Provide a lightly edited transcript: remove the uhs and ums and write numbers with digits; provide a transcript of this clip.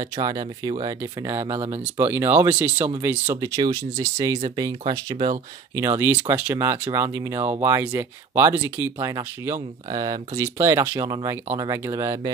Tried a few different elements, but you know, obviously some of his substitutions this season have been questionable. You know, these question marks around him. You know, why does he keep playing Ashley Young? Because he's played Ashley Young on a regular